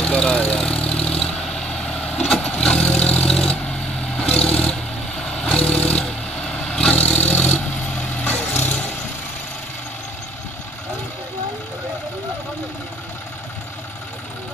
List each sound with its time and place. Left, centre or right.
0.0 s vehicle: centre